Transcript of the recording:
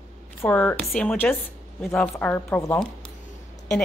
For sandwiches, we love our provolone. And